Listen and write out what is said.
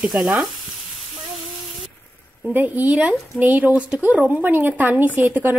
இந்த ஈரல் நெய் ரோஸ்ட்டுக்கு ரொம்ப நீங்கள் தண்ணி சேர்த்துக்கணும்.